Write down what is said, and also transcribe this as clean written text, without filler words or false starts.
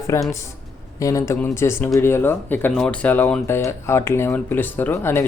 Friends, నేను ఇంతకుముందు చేసిన వీడియోలో ఇక్కడ నోట్స్ ఎలా ఉంటాయి, వాటిని ఏమని పిలుస్తారు అనే.